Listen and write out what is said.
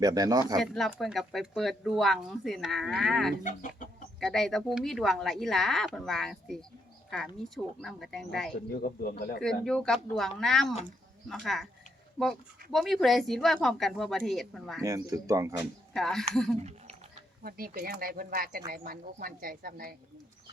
แบบไหนเนาะครับ เคล็ดลับเพิ่นก็ไปเปิดดวงสินะ ก็ได้แต่ผู้มีดวงละอีหลาเพิ่นว่าจั่งซี้ค่ะ มีโชคนำก็จั่งได้ ขึ้นอยู่กับดวงก็แล้ว ขึ้นอยู่กับดวงนำเนาะค่ะ บ่มีผู้ใดสิรวยพร้อมกันทั่วประเทศเพิ่นว่า แม่นถูกต้องครับ ค่ะ วันนี้เป็นยังไงเพิ่นว่าจังไดมันอกมั่นใจส่ำใด